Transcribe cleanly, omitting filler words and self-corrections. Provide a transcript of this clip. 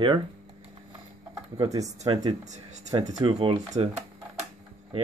Here we got this 22 volt.